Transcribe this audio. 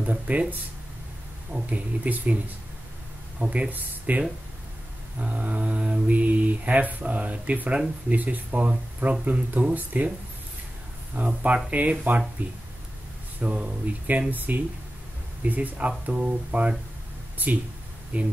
Another page. Okay, it is finished. Okay, still we have different. This is for problem 2 still, part A, part B. So we can see this is up to part C in.